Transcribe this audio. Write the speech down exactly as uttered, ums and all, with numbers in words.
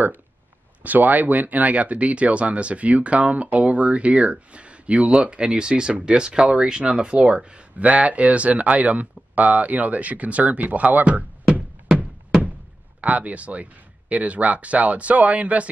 So I went and I got the details on this. If you come over here, you look and you see some discoloration on the floor. That is an item, uh, you know, that should concern people. However, obviously, it is rock solid. So I investigated.